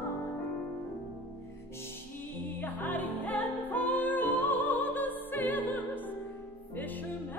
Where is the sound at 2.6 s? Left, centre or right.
Left.